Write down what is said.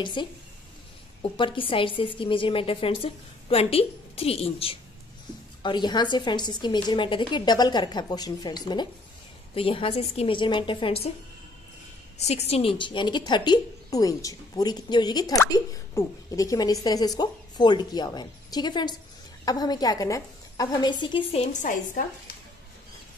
से ऊपर की साइड से इसकी मेजरमेंट है फ्रेंड्स 23 इंच। और यहाँ से फ्रेंड्स इसकी मेजरमेंट है, देखिए डबल कर रखा है पोर्शन फ्रेंड्स मैंने, तो यहाँ से इसकी मेजरमेंट है फ्रेंड्स 16 इंच, यानी कि 32 इंच। पूरी कितनी हो जाएगी 32। ये देखिए मैंने इस तरह से इसको फोल्ड किया हुआ है। ठीक है फ्रेंड्स, अब हमें क्या करना है, अब हमें इसी के सेम साइज का।